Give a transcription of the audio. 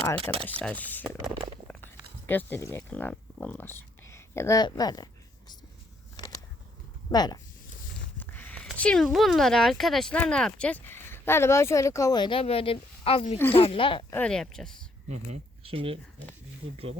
Arkadaşlar, şu göstereyim yakından bunlar. Ya da böyle. Böyle. Şimdi bunları arkadaşlar ne yapacağız? Galiba şöyle kovaya da böyle az miktarla öyle yapacağız. Hı. Şimdi durduralım.